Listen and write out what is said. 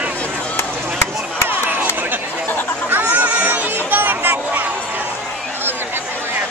Going back.